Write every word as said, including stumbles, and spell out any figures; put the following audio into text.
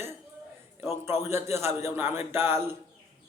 এবং টক জাতীয় খাবে, যেমন আমের ডাল।